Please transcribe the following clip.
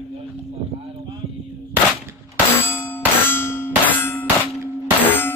I was just like, I don't see any of this.